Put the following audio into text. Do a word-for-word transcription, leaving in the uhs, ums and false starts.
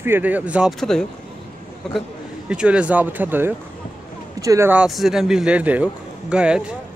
Yerde zabıta da yok. Bakın hiç öyle zabıta da yok. Hiç öyle rahatsız eden birileri de yok. Gayet.